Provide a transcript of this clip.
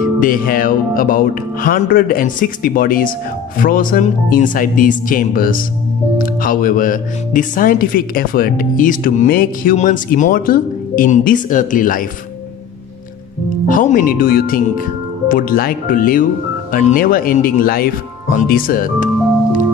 They have about 160 bodies frozen inside these chambers. However, the scientific effort is to make humans immortal in this earthly life. How many do you think would like to live a never-ending life on this earth?